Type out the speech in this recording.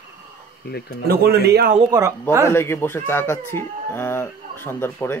বগা লেকে বসে চা খাচ্ছি সন্ধ্যার পরে।